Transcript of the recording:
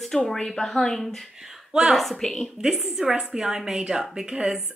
Story behind the recipe. This is a recipe I made up because